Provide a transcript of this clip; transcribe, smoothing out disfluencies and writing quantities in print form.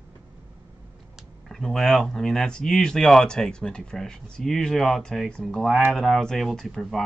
Well, I mean, that's usually all it takes, Minty Fresh. That's usually all it takes. I'm glad that I was able to provide.